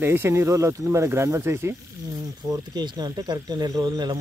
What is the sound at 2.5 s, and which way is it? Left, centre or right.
Speech, right.